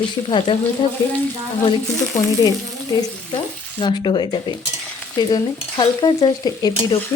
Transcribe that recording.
বেশি ভাজা হয়ে থাকে তাহলে কিন্তু পনিরের টেস্টটা নষ্ট হয়ে যাবে। সেই জন্যে হালকা জাস্ট এপিট।